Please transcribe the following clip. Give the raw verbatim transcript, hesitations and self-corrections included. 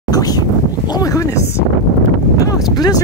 Cookie! Oh my goodness! Oh, it's blizzard.